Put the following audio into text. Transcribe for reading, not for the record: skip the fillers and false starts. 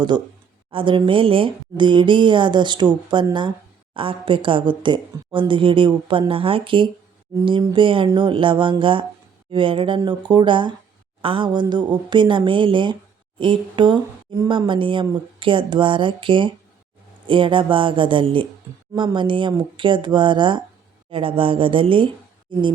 ಅದ್ರ ಮೇಲೆ ಒಂದು ಹಿಡಿಯಾದಷ್ಟು ಉಪ್ಪನ್ನು ಹಾಕಬೇಕಾಗುತ್ತೆ. ಒಂದು ಹಿಡಿ ಉಪ್ಪನ್ನು ಹಾಕಿ ನಿಂಬೆಹಣ್ಣು, ಲವಂಗ ಇವೆರಡನ್ನು ಕೂಡ ಆ ಒಂದು ಉಪ್ಪಿನ ಮೇಲೆ ಇಟ್ಟು ನಿಮ್ಮ ಮನೆಯ ಮುಖ್ಯ ದ್ವಾರಕ್ಕೆ ಎಡಭಾಗದಲ್ಲಿ, ನಿಮ್ಮ ಮನೆಯ ಮುಖ್ಯ ದ್ವಾರ ಎಡಭಾಗದಲ್ಲಿ.